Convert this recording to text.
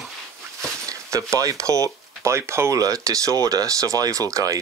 The Bipolar Disorder Survival Guide.